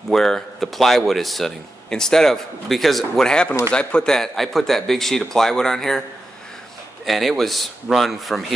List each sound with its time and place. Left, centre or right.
0.1 s speech: centre
7.1 s speech: centre